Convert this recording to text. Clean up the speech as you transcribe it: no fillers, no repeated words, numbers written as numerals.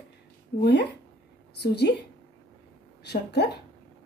वो है सूजी, शक्कर।